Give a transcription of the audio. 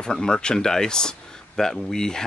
Different merchandise that we